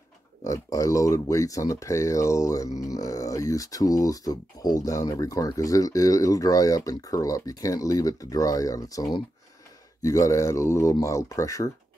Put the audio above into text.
I loaded weights on the pail, and I used tools to hold down every corner because it'll dry up and curl up. You can't leave it to dry on its own. You got to add a little mild pressure.